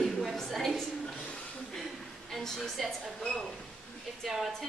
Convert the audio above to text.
Website. And she sets a goal. If there are 10